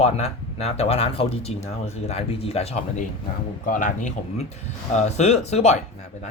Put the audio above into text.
นะแต่ว่าร้านเขาดีจริงนะมันคือร้าน BG Card Shop นั่นเองนะครับผมก็ร้านนี้ผม ซื้อบ่อยนะเป็นร้าน